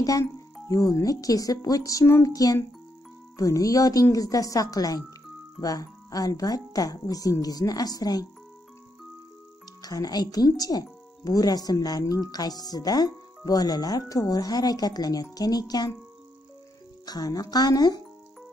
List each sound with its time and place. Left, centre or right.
0.2 s speech: left
9.8 s speech: left
17.0 s speech: left